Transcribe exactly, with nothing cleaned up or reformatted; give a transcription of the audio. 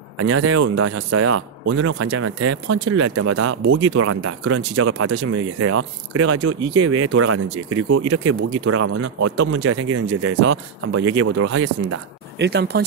안녕하세요. 운동하셨어요? 오늘은 관장님한테 펀치를 낼 때마다 목이 돌아간다, 그런 지적을 받으신 분이 계세요. 그래가지고 이게 왜 돌아가는지, 그리고 이렇게 목이 돌아가면 어떤 문제가 생기는지에 대해서 한번 얘기해 보도록 하겠습니다. 일단 펀치